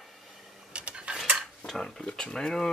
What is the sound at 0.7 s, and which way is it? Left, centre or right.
Cutlery, right.